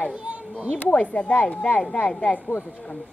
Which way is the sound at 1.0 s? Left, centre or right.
Left.